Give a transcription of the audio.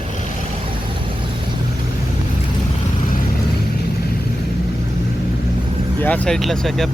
या साईडला सगळ्या.